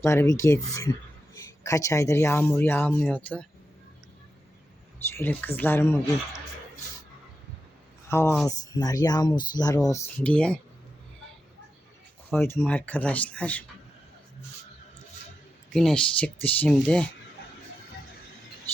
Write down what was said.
Bir geçsin. Kaç aydır yağmur yağmıyordu. Şöyle kızlarımı bir hava alsınlar, yağmur suları olsun diye koydum arkadaşlar. Güneş çıktı şimdi.